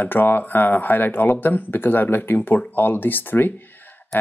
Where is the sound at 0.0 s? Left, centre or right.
Left.